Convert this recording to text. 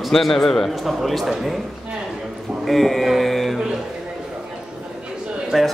Ναι, βέβαια. Ήταν πολύ στενή. Πέρασα.